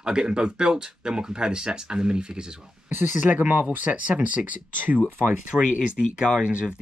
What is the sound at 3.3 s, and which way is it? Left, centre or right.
Speech, right.